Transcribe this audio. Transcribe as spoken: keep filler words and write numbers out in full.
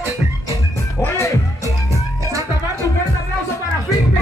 Oye, Santa Marta, un fuerte aplauso para Fifi.